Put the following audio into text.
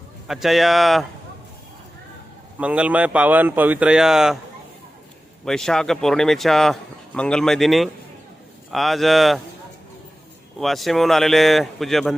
आजच्या या मंगलमय, पावन, पवित्र या वैशाख पौर्णिमेच्या मंगलमय दिनी आज वाशिमहून आलेले पूज्य.